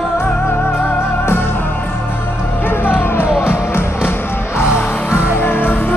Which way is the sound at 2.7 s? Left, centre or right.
Left.